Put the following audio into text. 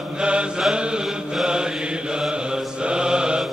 نزلت إلى.